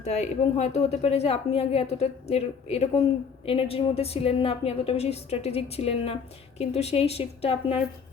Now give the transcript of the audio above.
এবং হয়তো হতে পারে যে আপনি আগে এতটা এরকম এনার্জির মধ্যে ছিলেন না, আপনি এতটা বেশি স্ট্র্যাটেজিক ছিলেন না, কিন্তু সেই শিফটটা আপনার।